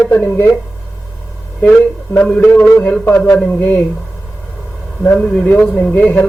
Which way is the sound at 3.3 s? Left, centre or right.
Centre.